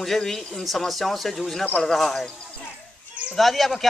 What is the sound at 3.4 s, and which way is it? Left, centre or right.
Speech, centre.